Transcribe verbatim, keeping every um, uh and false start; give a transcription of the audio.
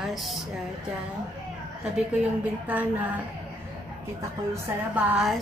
Uh, dyan. Tabi ko yung bintana. Kita ko yung sa labas.